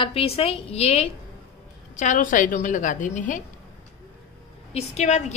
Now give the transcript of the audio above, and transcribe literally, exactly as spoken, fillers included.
Piece है, ये चारों साइडों में लगा देने हैं। इसके बाद।